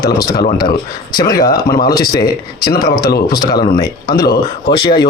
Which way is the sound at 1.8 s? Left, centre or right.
Left.